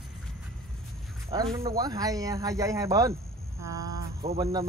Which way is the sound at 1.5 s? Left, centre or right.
Centre.